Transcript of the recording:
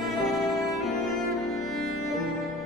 (no speech)